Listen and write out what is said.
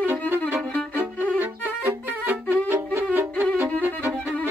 (no speech)